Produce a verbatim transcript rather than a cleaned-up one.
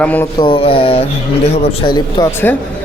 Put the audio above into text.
মূলত আহ, দেহ ব্যবসায় লিপ্ত আছে।